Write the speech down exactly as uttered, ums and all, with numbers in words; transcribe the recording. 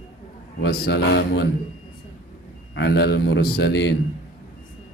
Wassalamun alal mursalin.